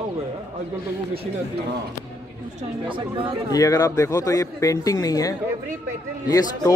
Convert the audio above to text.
आजकल तो वो मशीन आती है। ये अगर आप देखो तो ये पेंटिंग नहीं है, ये स्टोन।